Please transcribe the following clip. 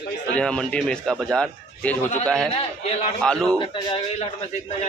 लुधियाना मंडी में इसका बाजार तेज हो चुका है। आलू।